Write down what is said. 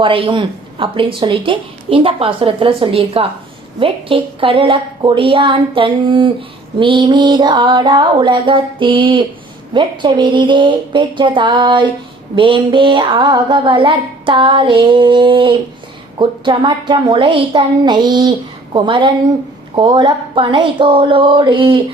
குறையும் அப்படின்னு சொல்லிட்டு இந்த பாசுரத்தில் சொல்லியிருக்கா. வெற்றி கருளக் கொடியான் தன் மீது ஆடா உலகத்து வெற்ற விரிதே பெற்ற தாய் வேம்பே ஆக வளர்த்தாலே. குற்றமற்ற முளை தன்னை குமரன் கோலப்பனை தோளோடு.